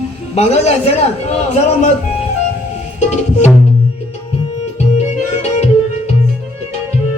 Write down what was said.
बाजारात जायचं ना? चला मग.